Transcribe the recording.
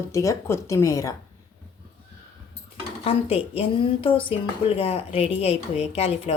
కొద్దిగా కొత్తిమీర. అంతే, ఎంతో సింపుల్గా రెడీ అయిపోయే క్యాలీఫ్లవర్.